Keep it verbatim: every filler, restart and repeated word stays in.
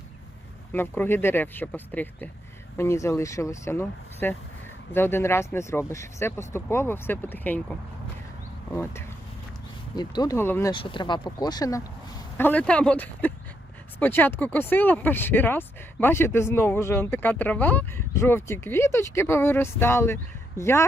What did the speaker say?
Навкруги дерев ще постригти мені залишилося. Ну, все за один раз не зробиш. Все поступово, все потихеньку. От. І тут головне, що трава покошена. Але там от спочатку косила перший раз, бачите, знову вже он така трава, жовті квіточки повиростали. Як